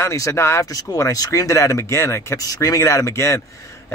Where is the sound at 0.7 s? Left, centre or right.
Left.